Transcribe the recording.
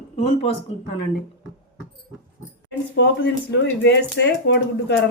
నూనె పోసుకుంటున్నానండి. ఫ్రెండ్స్, పోపు దినుసులు ఇవి వేస్తే కోడిగుడ్డు కారం.